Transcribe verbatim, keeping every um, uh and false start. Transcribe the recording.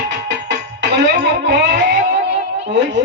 બોલો.